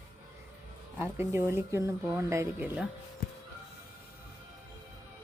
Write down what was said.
ആർക്കും ജോലിക്കൊന്നും പോകണ്ടായിരിക്കുമല്ലോ.